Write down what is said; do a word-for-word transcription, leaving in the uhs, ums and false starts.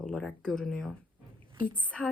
Olarak görünüyor. İçsel.